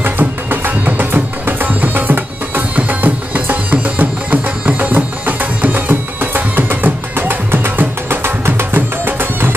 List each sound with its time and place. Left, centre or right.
0.0 s music: right